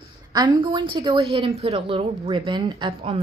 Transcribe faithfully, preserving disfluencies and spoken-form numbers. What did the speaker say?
I'm going to go ahead and put a little ribbon up on